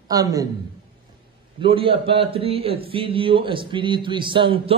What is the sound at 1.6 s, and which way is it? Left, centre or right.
A man's voice, right.